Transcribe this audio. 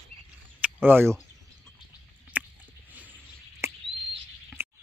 อร่อยอยู่